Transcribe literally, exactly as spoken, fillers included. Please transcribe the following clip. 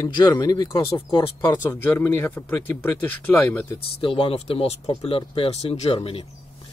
In Germany, because of course parts of Germany have a pretty British climate. It's still one of the most popular pears in Germany.